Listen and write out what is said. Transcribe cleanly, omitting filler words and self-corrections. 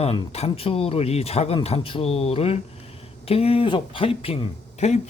단추를, 이 작은 단추를 계속 파이핑 테이프.